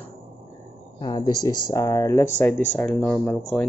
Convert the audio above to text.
This is our left side is our normal coin.